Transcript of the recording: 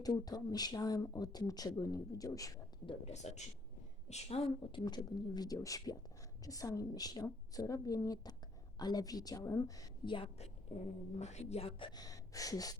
Tytuł to Myślałem o tym, czego nie widział świat. Dobra, zaczynam. Myślałem o tym, czego nie widział świat. Czasami myślę, co robię nie tak, ale wiedziałem, jak wszystko.